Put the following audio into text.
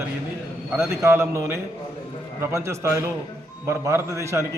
జరిగింది. అనతి కాలంలోనే ప్రపంచ స్థాయిలో మన భారతదేశానికి.